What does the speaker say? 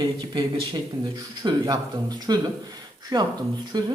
P2, P1 şeklinde şu yaptığımız çözüm.